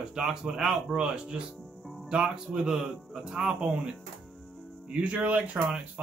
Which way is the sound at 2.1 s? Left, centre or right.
Right.